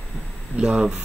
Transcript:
Լավ։